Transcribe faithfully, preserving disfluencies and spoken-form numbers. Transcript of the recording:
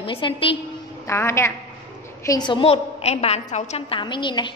mươi xăng ti mét. Đó đây ạ. Hình số một em bán sáu trăm tám mươi nghìn này.